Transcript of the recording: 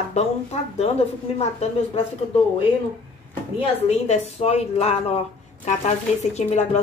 Bom, não tá dando, eu fico me matando, meus braços ficam doendo. Minhas lindas, é só ir lá, ó, catar as receitinhas milagrosas.